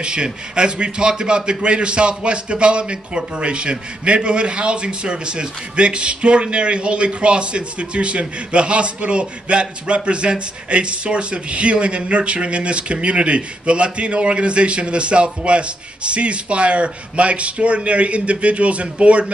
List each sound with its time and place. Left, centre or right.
0.0 s a man's voice: right